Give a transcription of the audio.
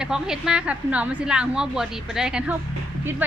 จ้าของเฮ็ดมาค่ะพี่น้อง มันสิล้างหัวบัวดีปานใด คันเฮาปิดไว้